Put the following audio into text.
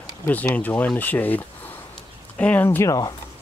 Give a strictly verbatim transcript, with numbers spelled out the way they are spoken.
Busy enjoying the shade. And, you know,